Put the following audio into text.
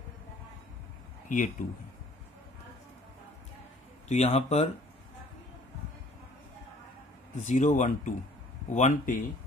ये 2 है। तो यहाँ पर 0 1 2 1 पे।